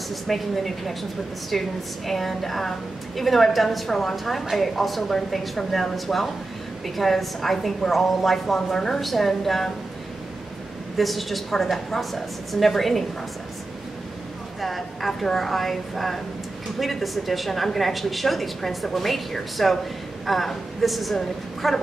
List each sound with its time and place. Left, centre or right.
0.1 s a woman's voice: centre
9.0 s a woman's voice: centre
11.0 s a woman's voice: centre
14.6 s a woman's voice: centre